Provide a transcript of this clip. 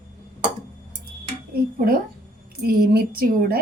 ఇప్పుడు ఈ మిర్చి కూడా.